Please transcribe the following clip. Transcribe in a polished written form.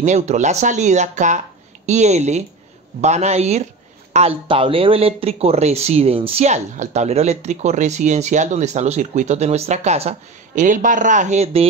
Neutro. La salida K y L van a ir al tablero eléctrico residencial, al tablero eléctrico residencial donde están los circuitos de nuestra casa, en el barraje de